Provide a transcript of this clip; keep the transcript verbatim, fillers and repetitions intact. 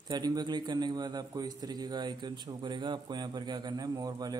Setting पर click करने के बाद आपको इस तरीके का आइकन शो करेगा। आपको यहाँ पर क्या करना है, मोर वाले।